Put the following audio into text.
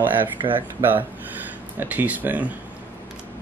Extract, about a teaspoon.